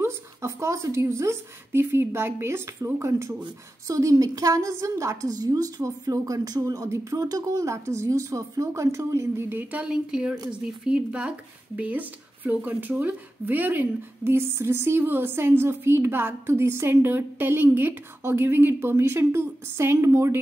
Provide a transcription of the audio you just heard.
Of course, it uses the feedback based flow control. So the mechanism that is used for flow control, or the protocol that is used for flow control in the data link layer, is the feedback based flow control, wherein the receiver sends a feedback to the sender telling it or giving it permission to send more data.